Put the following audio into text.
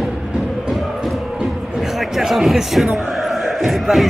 Craquage impressionnant des Parisiens.